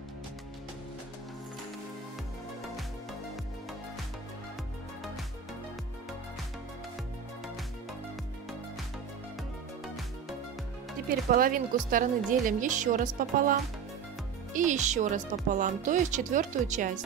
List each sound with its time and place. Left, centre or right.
11.1 s speech: right